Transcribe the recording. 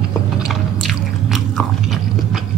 (no speech)